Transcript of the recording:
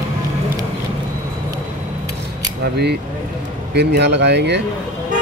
अभी पिन यहाँ लगाएंगे।